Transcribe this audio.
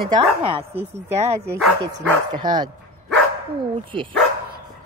The doghouse. Yes, he does. He gets an extra hug. Oh, yes.